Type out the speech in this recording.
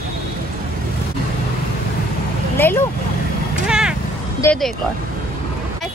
ले लूँ? हाँ। दे दो एक और।